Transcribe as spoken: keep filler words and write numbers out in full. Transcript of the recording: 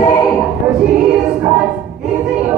Jesus Christ is the